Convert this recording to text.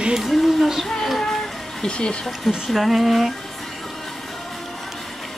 ネズミの必死でしょ。必死だね。